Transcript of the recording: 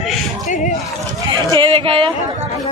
ये देखा।